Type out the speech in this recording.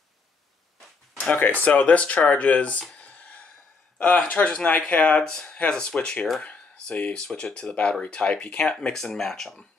Okay, so this charges NiCads, has a switch here, so you switch it to the battery type. You can't mix and match them.